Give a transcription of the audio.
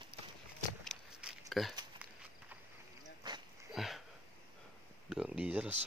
Ok. Đường đi rất là.